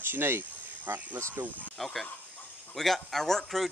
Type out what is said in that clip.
You need. All right, let's go. Okay. We got our work crew.